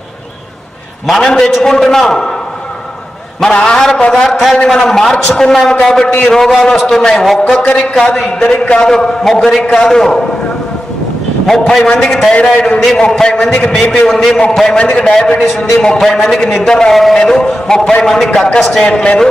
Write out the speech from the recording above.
మనం తెచ్చుకుంటున్నాం. మన ఆహార పదార్థాన్ని మనం మార్చుకున్నాం కాబట్టి ఈ రోగాలు వస్తున్నాయి. ఒక్కొక్కరికి కాదు, ఇద్దరికి కాదు, ముగ్గురికి కాదు. 30 మందికి థైరాయిడ్ ఉంది, 30 మందికి బీపీ ఉంది, 30 మందికి డయాబెటీస్ ఉంది, 30 మందికి నిద్ర రావట్లేదు, 30 మందికి కక్కస్ చేయట్లేదు.